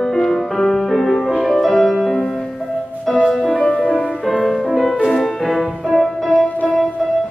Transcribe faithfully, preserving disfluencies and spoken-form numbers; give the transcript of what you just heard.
(no speech)